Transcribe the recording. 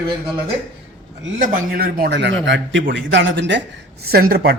വരുന്നുള്ളത്. നല്ല ഭംഗിയുള്ള ഒരു മോഡലാണ് കേട്ടോ, അടിപൊളി. ഇതാണ് ഇതിന്റെ സെന്റർ പാർട്ട്.